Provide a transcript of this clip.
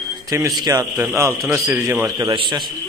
Temiz kağıtların altına sereceğim arkadaşlar.